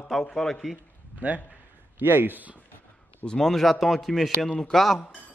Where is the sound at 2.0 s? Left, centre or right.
Right.